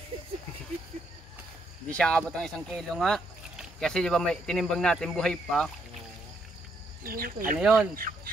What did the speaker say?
Hindi siya abot ng 1 kilo nga. Kasi di ba may tinimbang natin buhay pa. Ano yon?